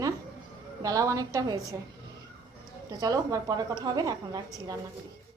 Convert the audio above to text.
না, বেলাও অনেকটা হয়েছে। তো চলো আবার পরে কথা হবে, এখন রাখছি, রান্না করি।